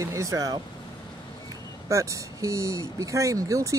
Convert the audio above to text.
In Israel. But he became guilty.